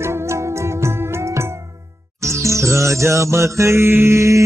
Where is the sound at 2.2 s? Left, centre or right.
Right.